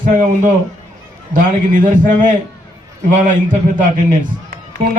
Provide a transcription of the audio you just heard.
ఉందో దానికి నిదర్శనమే ఇవాళ ఇంత పెద్ద అటెండెన్స్.